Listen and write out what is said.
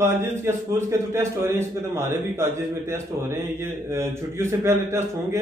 College या school के तो टेस्ट हो रहे हैं, इसी तरह हमारे भी कॉलेज में टेस्ट हो रहे हैं। ये छुट्टियों से पहले टेस्ट होंगे।